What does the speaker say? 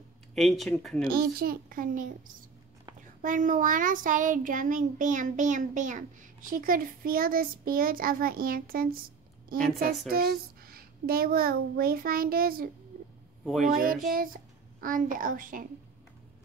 Ancient canoes. Ancient canoes. When Moana started drumming, bam, bam, bam, she could feel the spirits of her ancestors. They were wayfinders, voyagers on the ocean.